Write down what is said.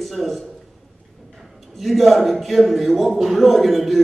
Says, you gotta be kidding me. What we're really gonna do